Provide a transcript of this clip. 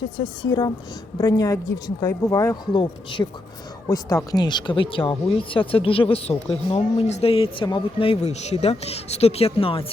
Ця сіра вбрання, як дівчинка, і буває хлопчик. Ось так ніжки витягуються. Це дуже високий гном, мені здається, мабуть, найвищий. Да? 115.